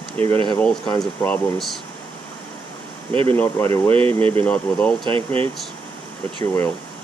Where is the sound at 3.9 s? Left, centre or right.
Right.